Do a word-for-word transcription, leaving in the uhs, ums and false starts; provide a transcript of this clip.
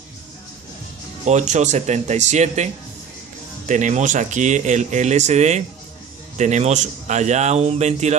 ocho setenta y siete. Tenemos aquí el L C D, tenemos allá un ventilador.